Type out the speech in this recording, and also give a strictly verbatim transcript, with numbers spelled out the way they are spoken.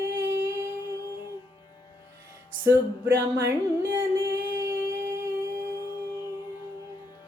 ಸುಬ್ರಹ್ಮಣ್ಯನೇ.